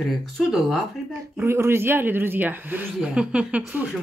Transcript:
Трек Soda Luv, ребятки. Друзья или друзья? Друзья. Слушаем.